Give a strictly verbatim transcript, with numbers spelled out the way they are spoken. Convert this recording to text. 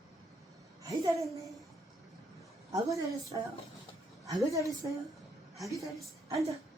아이, 잘했네. 아구 잘했어요. 아구 잘했어요. 아구 잘했어요. 앉아.